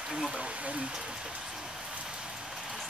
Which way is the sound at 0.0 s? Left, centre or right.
Centre.